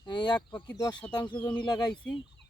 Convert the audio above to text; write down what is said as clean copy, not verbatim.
এক পাখি 10 শতাংশ জমি লাগাইছি।